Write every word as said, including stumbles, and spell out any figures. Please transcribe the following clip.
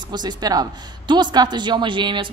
Que você esperava. Duas cartas de alma gêmeas.